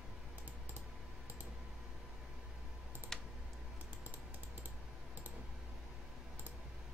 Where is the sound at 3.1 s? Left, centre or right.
Centre.